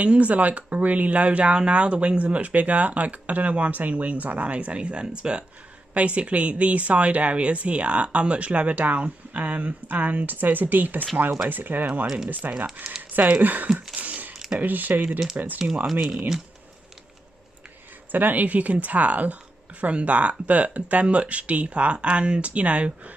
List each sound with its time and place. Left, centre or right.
0.0 s speech: right
13.9 s throat clearing: right
14.6 s speech: right
18.1 s speech: right